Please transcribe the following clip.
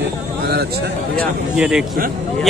ये देखिए।